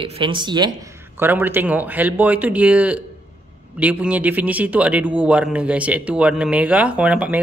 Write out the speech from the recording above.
Fancy eh. Korang boleh tengok Hellboy tu dia punya definisi tu ada dua warna guys, iaitu warna merah, korang nampak merah.